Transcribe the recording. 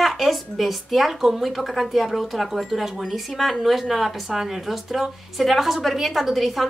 Es bestial, con muy poca cantidad de producto la cobertura es buenísima, no es nada pesada en el rostro. Se trabaja súper bien tanto utilizando